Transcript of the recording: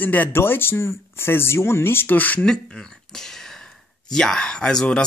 In der deutschen Version nicht geschnitten. Ja, also das